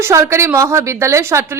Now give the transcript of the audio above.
সরকারি মহাবিদ্যালয়ের।